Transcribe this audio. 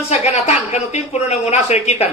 Sa ganatan kanu timpu nu nanguna sa lekitanu.